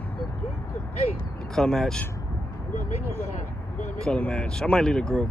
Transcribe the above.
The color match. Color match. I might leave the grill.